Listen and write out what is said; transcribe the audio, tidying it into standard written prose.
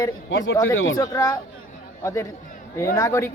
ওদের কৃষকরা, ওদের নাগরিক।